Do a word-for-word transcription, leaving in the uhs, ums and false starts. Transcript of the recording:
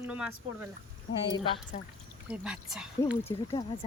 অন্য মাছ পড়বে না। হ্যাঁ, এই বাচ্চা। এই বাচ্চা। এই ওই জায়গাতে আবার।